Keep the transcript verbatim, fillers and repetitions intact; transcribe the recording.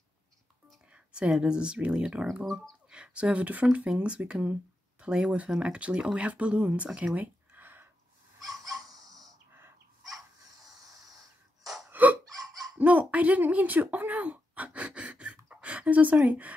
So yeah, this is really adorable. So we have different things we can play with him actually. Oh, we have balloons. Okay, wait. No, I didn't mean to. Oh no. I'm so sorry.